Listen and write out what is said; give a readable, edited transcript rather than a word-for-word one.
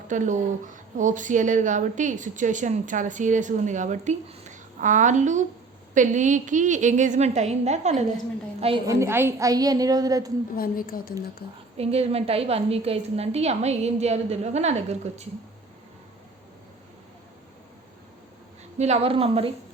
డాక్టర్లు హోప్స్ ఇవ్వలేరు కాబట్టి, సిచ్యువేషన్ చాలా సీరియస్గా ఉంది కాబట్టి వాళ్ళు పెళ్ళికి ఎంగేజ్మెంట్ అయిందా కాలేదా? ఎంగేజ్మెంట్ అయింది. అయ్యి ఎన్ని రోజులు అవుతుంది? 1 వీక్ అవుతుంది అక్క. ఎంగేజ్మెంట్ అయ్యి 1 వీక్ అవుతుందంటే ఈ అమ్మాయి ఏం చేయాలో తెలియక నా దగ్గరకు వచ్చింది. మీ లవర్ నంబర్.